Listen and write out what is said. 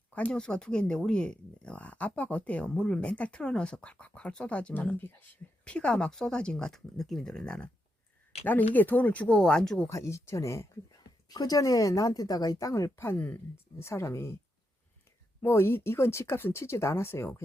관정수가 두 개인데 우리 아빠가 어때요? 물을 맨날 틀어넣어서 콸콸콸 쏟아지면 낭비가 심해. 피가 막 쏟아진 것 같은 느낌이 들어요. 나는 이게 돈을 주고 안 주고 이전에 그 전에 나한테다가 이 땅을 판 사람이 뭐 이건 집값은 치지도 않았어요.